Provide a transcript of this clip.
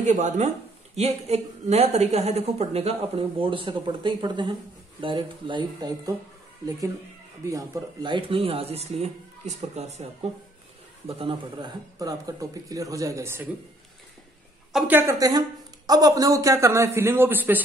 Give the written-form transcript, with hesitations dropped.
के बाद में ये एक नया तरीका है देखो पढ़ने का, अपने बोर्ड से तो पढ़ते ही पढ़ते हैं direct live type तो, लेकिन अभी यहाँ पर लाइट नहीं है आज, इसलिए इस प्रकार से आपको बताना पड़ रहा है, पर आपका टॉपिक क्लियर हो जाएगा इससे भी। अब क्या करते हैं, अब अपने को क्या करना है, filling of space.